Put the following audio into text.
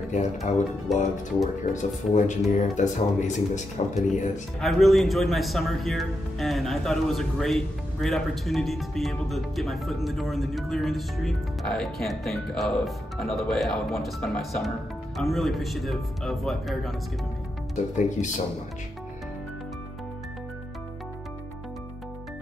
Again, I would love to work here as a full engineer. That's how amazing this company is. I really enjoyed my summer here, and I thought it was a great, great opportunity to be able to get my foot in the door in the nuclear industry. I can't think of another way I would want to spend my summer. I'm really appreciative of what Paragon has given me. So thank you so much.